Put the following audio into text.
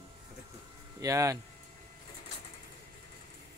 Yan.